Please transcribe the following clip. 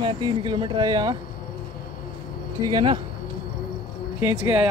मैं 3 किलोमीटर आया यहाँ, ठीक है ना, खींच के आया।